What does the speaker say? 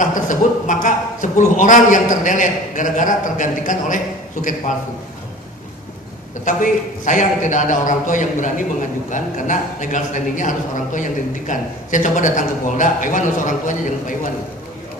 Tersebut, maka 10 orang yang terdelet gara-gara tergantikan oleh suket palsu. Tetapi sayang tidak ada orang tua yang berani mengajukan karena legal standingnya harus orang tua yang dirugikan. Saya coba datang ke Polda, Pak Iwan harus orang tuanya, jangan Pak Iwan.